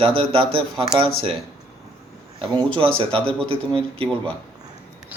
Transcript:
যাদের দাঁতে ফাঁকা আছে এবং উঁচু আছে তাদের প্রতি তুমি কি বলবা?